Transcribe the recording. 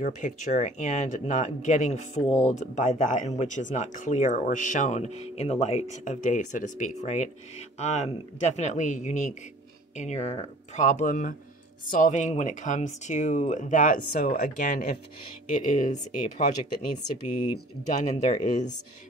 Picture and not getting fooled by that in which is not clear or shown in the light of day, so to speak, right? Definitely unique in your problem solving when it comes to that. So again, if it is a project that needs to be done and there is